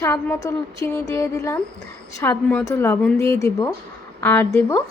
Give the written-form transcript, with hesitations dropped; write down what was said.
স্বাদ মতো চিনি দিয়ে দিলাম, স্বাদ মতো লবণ দিয়ে দিব, আর দেব।